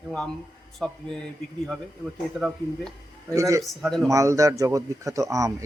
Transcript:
এবং আম সব বিক্রি হবে এবং ক্রেতারাও কিনবে। এই যে সাজানো হবে। মালদার জগৎ বিখ্যাত আম।